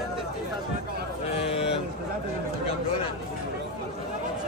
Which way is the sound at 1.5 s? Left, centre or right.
Centre.